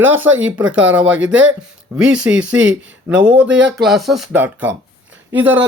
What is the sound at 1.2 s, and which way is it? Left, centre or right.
Speech, right.